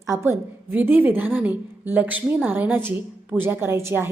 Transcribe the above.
आपण विधिविधानाने लक्ष्मी नारायणाची पूजा करायची आहे.